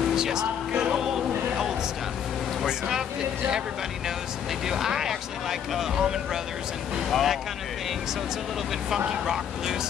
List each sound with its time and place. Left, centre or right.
0.1 s music: centre
4.6 s speech: centre
7.1 s speech: centre
9.1 s speech: centre